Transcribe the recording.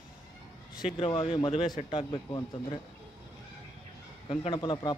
ಶೀಘ್ರವಾಗಿ ಮದುವೆ ಸೆಟ್ ಆಗಬೇಕು ಅಂತಂದರೆ ಕಂಕಣ ಫಲ ಪ್ರಾಪ್ತಿ.